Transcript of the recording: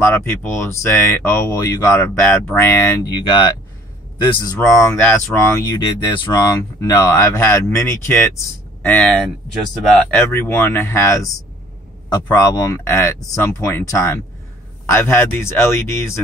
A lot of people say, oh, well, you got a bad brand, you got this is wrong, that's wrong, you did this wrong. No, I've had many kits, and just about everyone has a problem at some point in time. I've had these LEDs.